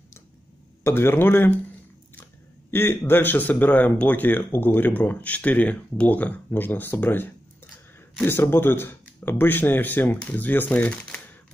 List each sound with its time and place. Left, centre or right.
0.8 s speech: left
2.7 s speech: left